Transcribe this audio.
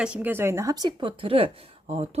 심겨져 있는 합식 포트를